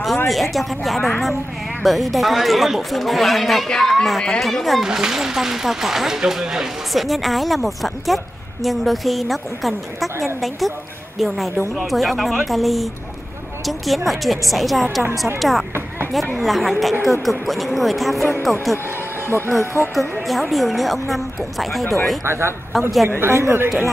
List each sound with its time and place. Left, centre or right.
0.3 s speech: centre
4.8 s speech: centre
19.9 s speech: centre
23.0 s speech: right